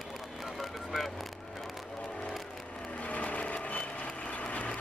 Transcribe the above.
Väldigt släp.